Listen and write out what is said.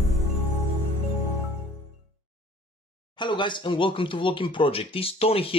Hello guys and welcome to Vlogging Project. It's Tony here.